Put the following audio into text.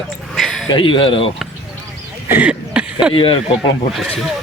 கை வேற கொப்பளம் போட்டுருச்சு.